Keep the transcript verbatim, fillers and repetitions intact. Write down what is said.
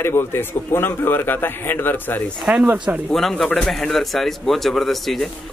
बोलते हैं इसको, पूनम पे वर्क आता है, hand work saris. Hand work sari, Poonam कपड़े पे हैंड वर्क साड़ीज, बहुत जबरदस्त चीज है।